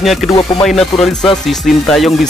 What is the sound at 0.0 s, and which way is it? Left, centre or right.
Speech, centre.